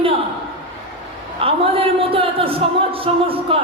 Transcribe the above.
না, আমাদের মতো এত সমাজ সংস্কার।